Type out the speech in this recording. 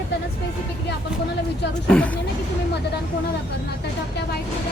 त्यांना स्पेसिफिकली आपण कोणाला विचारू शकत नाही ना की तुम्ही मतदान कोणाला करणार. त्याच्या त्या बाईकमध्ये.